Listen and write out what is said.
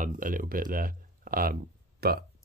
A little bit there. But